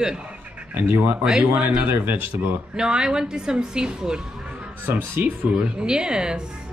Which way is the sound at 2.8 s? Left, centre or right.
Centre.